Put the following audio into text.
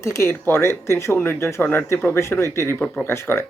থেকে এরপরে 319 জন শরণার্থী প্রবেশেরও একটি রিপোর্ট প্রকাশ করে।